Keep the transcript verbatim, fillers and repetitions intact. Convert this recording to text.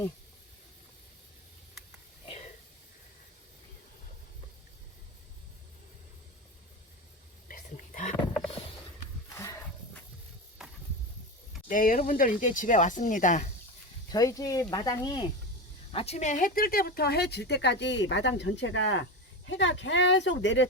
됐습니다. 네, 여러분들 이제 집에 왔습니다. 저희 집 마당이 아침에 해 뜰 때부터 해 질 때까지 마당 전체가 해가 계속 내려.